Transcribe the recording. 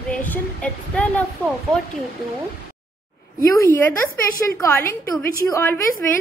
It's the love for what you do. You hear the special calling to which you always will.